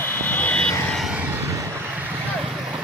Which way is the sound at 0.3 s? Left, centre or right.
Left.